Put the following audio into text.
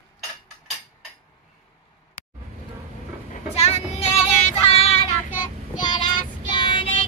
チャンネル登録よろしくお願